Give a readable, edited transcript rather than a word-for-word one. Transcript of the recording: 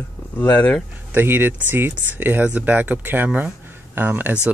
Leather, the heated seats. It has the backup camera, as